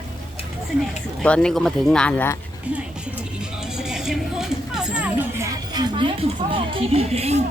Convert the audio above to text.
ตอนนี้ก็มาถึงงานแล้ว